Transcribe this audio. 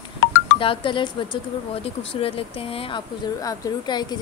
Dark colours बच्चों के ऊपर बहुत ही खूबसूरत लगते हैं, आप ज़रूर ट्राई कीजिए।